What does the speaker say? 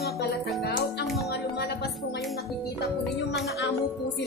Mga Kalatagaw, ang mga lumalabas po ngayon, nakikita po ninyo, mga amo po sila.